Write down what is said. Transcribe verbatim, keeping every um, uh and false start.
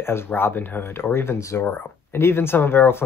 As Robin Hood or even Zorro. And even some of Errol Flynn.